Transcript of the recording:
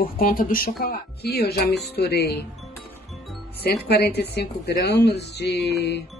Por conta do chocolate. Aqui eu já misturei 145 gramas de